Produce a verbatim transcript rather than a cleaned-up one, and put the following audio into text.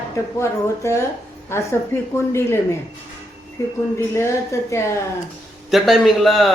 पोर होतं असं फेकून दिलं मी, फेकून दिलं तर त्या त्या टायमिंगला.